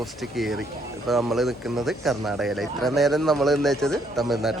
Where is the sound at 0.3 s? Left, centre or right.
Centre.